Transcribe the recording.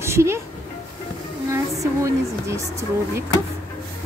У нас сегодня за 10 рубликов.